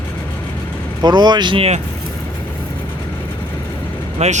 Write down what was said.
Порожні. Знайшов.